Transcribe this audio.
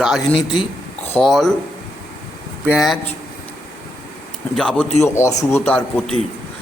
রাজনীতি, খল, প্যাঁচ যাবতীয় অশুভতার প্রতীক।